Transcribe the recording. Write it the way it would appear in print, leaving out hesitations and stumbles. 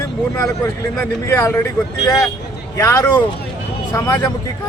3-4 ವರ್ಷಗಳಿಂದ ನಿಮಗೆ ಆಲ್ರೆಡಿ ಗೊತ್ತಿದೆ, ಯಾರು ಸಮಾಜಮುಖಿ.